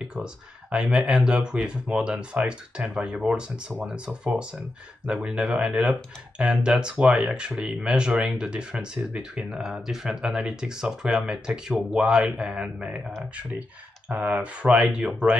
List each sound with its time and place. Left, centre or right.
0.1 s speech: centre
14.0 s speech: centre